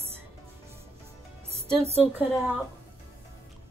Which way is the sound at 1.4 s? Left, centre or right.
Centre.